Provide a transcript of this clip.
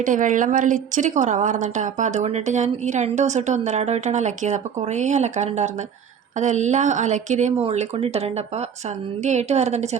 വെള്ളം വരൽ ഇച്ചിരി കുറവായിരുന്നു കേട്ടോ. അപ്പോൾ അതുകൊണ്ടിട്ട് ഞാൻ ഈ 2 ദിവസമായിട്ട് ഒന്നരാടമായിട്ടാണ് അലക്കിയത്. അപ്പോൾ കുറേ അലക്കാനുണ്ടായിരുന്നു. അതെല്ലാം അലക്കി ഇതേ മുകളിൽ കൊണ്ട് ഇട്ടിട്ടുണ്ട്. അപ്പോൾ സന്ധ്യയായിട്ട് വരുന്നുണ്ട്.